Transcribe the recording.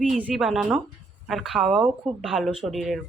Easy বানানো আর খাওয়াও খুব ভালো শরীরের।